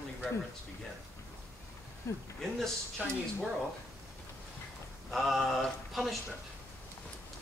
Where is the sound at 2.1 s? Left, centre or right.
Left.